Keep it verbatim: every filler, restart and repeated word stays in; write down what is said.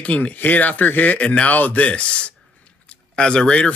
Hit after hit, and now this. As a Raider